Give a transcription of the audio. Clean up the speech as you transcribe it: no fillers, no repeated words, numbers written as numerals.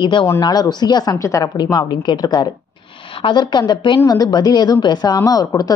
இதை உன்னால் ருசியாக சமைச்சு தர முடியுமா அப்படின்னு கேட்டிருக்காரு. அதற்கு அந்த பெண் வந்து பதில் எதுவும் பேசாமல் அவர் கொடுத்த